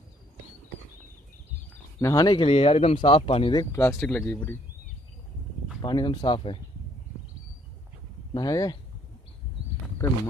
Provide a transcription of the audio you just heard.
नहाने के लिए यार एकदम साफ पानी, देख प्लास्टिक लगी पूरी, पानी एकदम साफ है। नहाए।